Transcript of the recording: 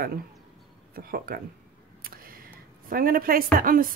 The hot gun. So I'm going to place that on the